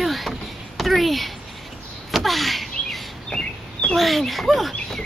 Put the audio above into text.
2, 3, 5, 1. Woo.